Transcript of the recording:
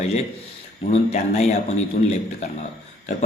पाहिजे, म्हणून त्यांनाही आपण इथून लेफ्ट करणार आहोत. तर.